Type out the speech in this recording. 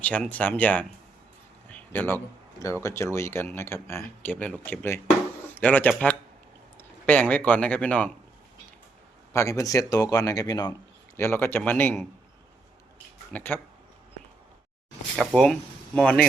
ชั้น 3 อย่าง เดี๋ยวเราก็จะลุยกันนะครับ เก็บเลยลูก เก็บเลย เดี๋ยวเราจะพักแป้งไว้ก่อนนะครับพี่น้อง พักให้เพิ่นเซ็ตตัวก่อนนะครับพี่น้อง เดี๋ยวเราก็จะมานึ่งนะครับ ครับผม หม้อนึ่ง